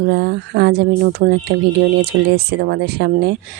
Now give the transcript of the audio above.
আজ আমি নতুন একটা ভিডিও নিয়ে চলে এসেছি তোমাদের সামনে।